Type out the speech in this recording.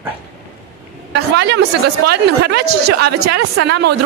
Zahvaljujemo se gospodinu Hrvačiću, a večeras sa nama u